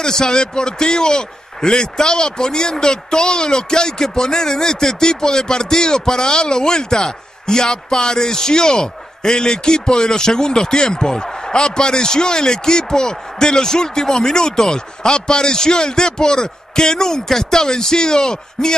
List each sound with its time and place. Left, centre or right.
0.0 s speech: left